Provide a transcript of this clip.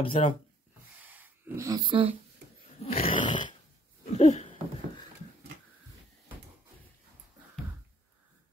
بسرعة.